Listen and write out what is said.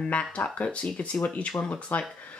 Matte top coat so you can see what each one looks like.